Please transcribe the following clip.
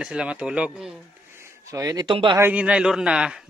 Sila matulog. So ayan, itong bahay ni Nay Lorna,